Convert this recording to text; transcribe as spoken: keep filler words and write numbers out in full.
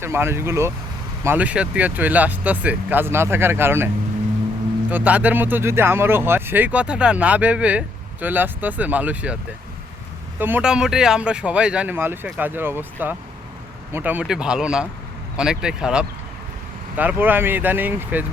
মানুষগুলো মালয়েশিয়ার থেকে চলে আসতেছে কাজ না থাকার কারণে, তো তাদের মতো যদি আমারও হয়, সেই কথাটা না ভেবে চলে আসতেছে মালয়েশিয়াতে। তো মোটামুটি আমরা সবাই জানি মালয়েশিয়ার কাজের অবস্থা মোটামুটি ভালো না, অনেকটাই খারাপ। তারপর আমি ইদানিং ফেসবুক।